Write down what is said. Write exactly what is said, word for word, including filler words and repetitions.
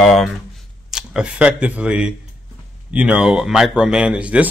Um, effectively, you know, micromanage this.